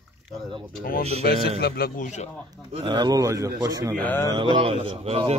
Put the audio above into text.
Tamamdır, vəziyyətlə belə qoyacaq. Əla olacaq, başına da. Əla olacaq. Vəziyyət.